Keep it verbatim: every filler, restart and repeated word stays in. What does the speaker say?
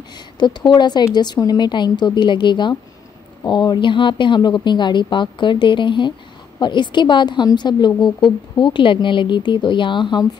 तो थोड़ा सा एडजस्ट होने में टाइम तो अभी लगेगा। और यहाँ पे हम लोग अपनी गाड़ी पार्क कर दे रहे हैं। और इसके बाद हम सब लोगों को भूख लगने लगी थी, तो यहाँ हम।